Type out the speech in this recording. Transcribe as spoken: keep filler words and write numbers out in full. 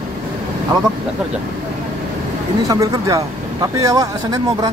Apa, Bang? Nggak kerja. Ini sambil kerja. Tapi ya, Pak, Senin mau berangkat.